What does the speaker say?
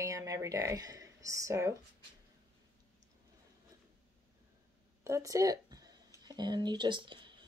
a.m. every day. So that's it. And you just